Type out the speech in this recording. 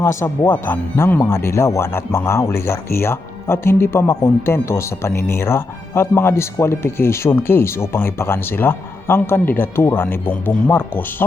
Sabwatan ng mga dilawan at mga oligarkiya at hindi pa makontento sa paninira at mga disqualification case upang ipakansela ang kandidatura ni Bongbong Marcos.